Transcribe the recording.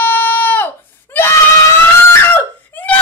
No! No!